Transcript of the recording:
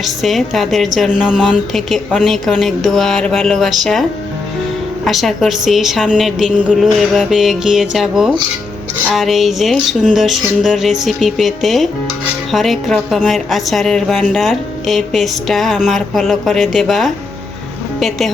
আসছে, তাদের জন্য মন থেকে অনেক অনেক দোয়া আর ভালোবাসা। আশা করছি সামনের দিনগুলো এভাবে এগিয়ে যাব। আর এই যে সুন্দর সুন্দর রেসিপি পেতে হরেক রকমের আচারের ভান্ডার, এই পেজটা আমার ফলো করে দেবা পেতে।